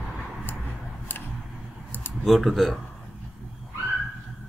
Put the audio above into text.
Go to the